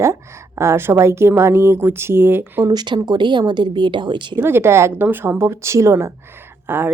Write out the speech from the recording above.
আর সবাইকে মানিয়ে গুছিয়ে অনুষ্ঠান করেই আমাদের বিয়েটা হয়েছিল, যেটা একদম সম্ভব ছিল না। আর।